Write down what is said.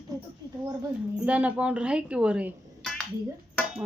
तिथं वर भरणी. दाना पावडर आहे की वर आहे? दे गं.